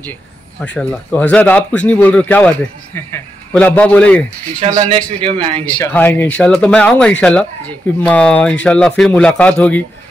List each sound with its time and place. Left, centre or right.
0.7 s a man's voice: centre
4.6 s speech: right
5.7 s a man's voice: centre